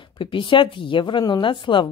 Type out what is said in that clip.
По 50 евро, но нас, слава